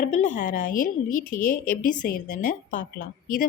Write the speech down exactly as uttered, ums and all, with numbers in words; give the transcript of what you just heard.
Herbal hair oil வீட்லேயே எப்படி செய்கிறதுன்னு பார்க்கலாம். இதை.